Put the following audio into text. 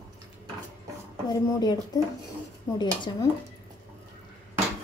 ஒரு மூடி எடுத்து மூடி வச்சணும்.